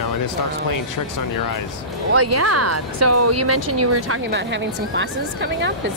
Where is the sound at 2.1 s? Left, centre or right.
Right.